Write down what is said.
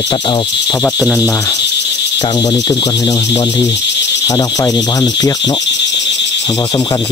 ຕັດເອົາຜ້າບັດຕົວນັ້ນມາກາງບ່ອນນີ້ຕື່ມກ່ອນພີ່ນ້ອງ ບ່ອນທີ່ເຮົາດັງໄຟນີ້ບໍ່ໃຫ້ມັນປຽກເນາະ ເພາະສຳຄັນ.